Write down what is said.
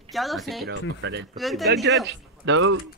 Ya lo sé. Quiero comprar el Lo he entendido. No.